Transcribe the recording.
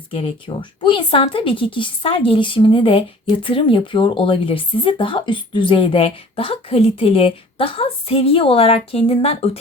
Gerekiyor. Bu insan tabii ki kişisel gelişimini de yatırım yapıyor olabilir. Sizi daha üst düzeyde, daha kaliteli, daha seviye olarak kendinden öte